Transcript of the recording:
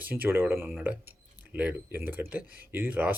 ప్రశ్నించేవాడు ఎవడన్నా ఉన్నాడా? లేడు. ఎందుకంటే ఇది రాష్ట్ర.